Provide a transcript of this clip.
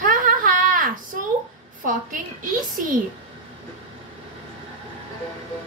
Ha ha ha! So fucking easy!